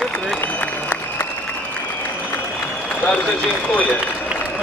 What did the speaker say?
Bardzo dziękuję.